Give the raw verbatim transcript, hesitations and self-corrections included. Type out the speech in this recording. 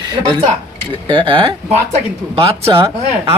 এটা বাচ্চা। এ- এ? বাচ্চা কিন্তু। বাচ্চা। হ্যাঁ।